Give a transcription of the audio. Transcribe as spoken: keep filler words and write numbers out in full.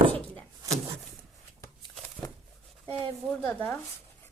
Bu şekilde. Ve burada da.